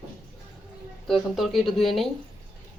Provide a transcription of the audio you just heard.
তো এখন তরকারিটা ধুয়ে নেই।